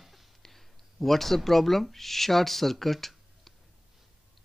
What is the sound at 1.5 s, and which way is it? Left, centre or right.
Speech, centre.